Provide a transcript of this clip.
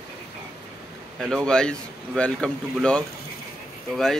Hello guys, welcome to blog. तो guys.